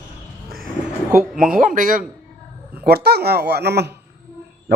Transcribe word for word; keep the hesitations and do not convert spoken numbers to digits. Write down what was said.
Hu- Manghuam di ka kwarta nga wa naman.